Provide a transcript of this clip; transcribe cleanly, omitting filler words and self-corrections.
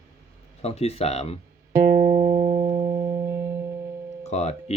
ช่องที่ 3 คอร์ด E.